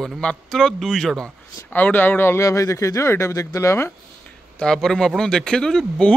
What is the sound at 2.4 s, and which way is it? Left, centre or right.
Speech, left.